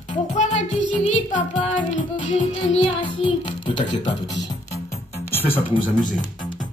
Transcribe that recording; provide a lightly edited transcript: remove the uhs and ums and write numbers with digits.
Pourquoi vas-tu si vite, papa? Je ne peux plus me tenir assis. Ne t'inquiète pas, petit. Je fais ça pour nous amuser.